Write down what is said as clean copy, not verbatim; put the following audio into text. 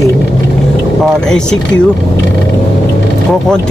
Or ACQ, kukonti.